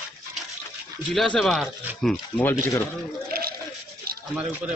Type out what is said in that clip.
जिला से बाहर थे। मोबाइल पीछे करो। हमारे ऊपर।